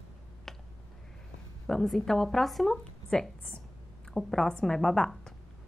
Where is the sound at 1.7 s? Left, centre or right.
Centre.